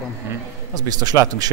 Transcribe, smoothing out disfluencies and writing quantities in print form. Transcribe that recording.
Az biztos, látunk.